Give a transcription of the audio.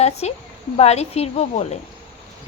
আছি বাড়ি ফিরবো বলে।